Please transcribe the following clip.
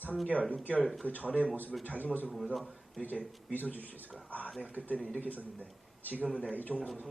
3개월, 6개월 그 전의 모습을 자기 모습을 보면서 이렇게 미소 지을 수 있을 거야. 아, 내가 그때는 이렇게 했었는데 지금은 내가 이 정도로.